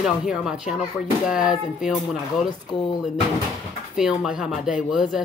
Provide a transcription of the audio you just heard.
Here on my channel for you guys, and film when I go to school, and then film like how my day was at